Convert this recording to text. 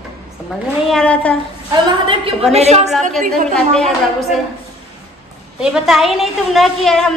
समझ में नहीं आ रहा था। और महादेव के तो बने रहिए ब्लॉग के अंदर, मिलाते हैं बाबू से। तो ये बताई नहीं तुम ना कि हम।